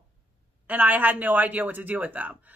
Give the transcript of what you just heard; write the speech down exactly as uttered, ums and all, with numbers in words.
And I had no idea what to do with them.